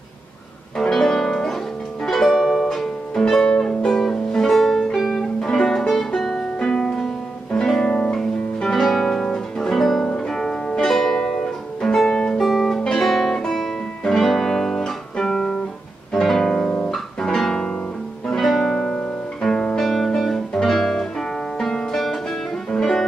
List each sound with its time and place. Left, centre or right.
0.7 s music: centre
5.4 s music: centre
8.8 s guitar: centre
10.0 s music: centre
10.9 s music: centre
12.4 s guitar: centre
18.2 s music: centre
19.8 s music: centre